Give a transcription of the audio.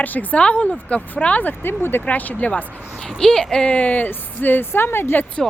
Перших заголовках, фразах, тим буде краще для вас. І саме для цього.